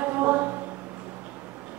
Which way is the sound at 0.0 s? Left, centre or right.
Right.